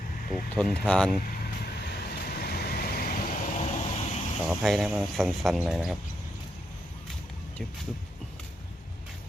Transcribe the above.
ปลูกทนทาน ขออภัยนะมันสั่นๆหน่อยนะครับ จึ๊บปึ๊บ